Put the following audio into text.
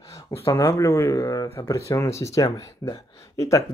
Устанавливаю операционной системы, да. Итак.